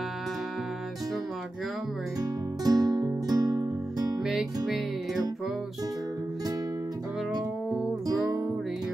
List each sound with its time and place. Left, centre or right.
2.6 s guitar: right
4.3 s music: centre